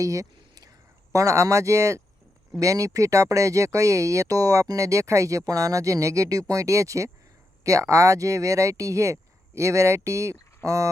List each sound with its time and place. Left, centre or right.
0.0 s whispering: right
1.1 s speech: right